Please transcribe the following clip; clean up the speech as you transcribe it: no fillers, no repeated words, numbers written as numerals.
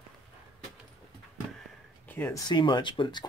Can't see much, but it's